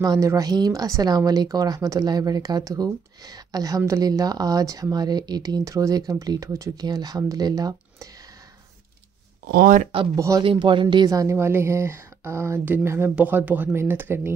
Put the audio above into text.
रहीम। अस्सलाम वालेकुम वरहमतुल्लाहि वबरकातुहू। अल्हम्दुलिल्लाह आज हमारे 18th रोज़े कंप्लीट हो चुके हैं अल्हम्दुलिल्लाह। और अब बहुत इंपॉर्टेंट डेज़ आने वाले हैं जिनमें हमें बहुत बहुत मेहनत करनी।